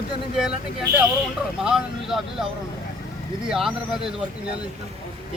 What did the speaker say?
దౌర్జన్యం చేయాలంటే ఇంకేంటే ఎవరు ఉండరు, మహా న్యూస్ ఆఫీసులు ఎవరు ఉండరు. ఇది ఆంధ్రప్రదేశ్ వర్కింగ్ జర్నలిస్ట్.